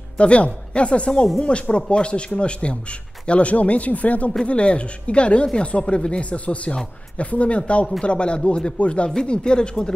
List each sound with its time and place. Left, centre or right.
0.2 s speech: left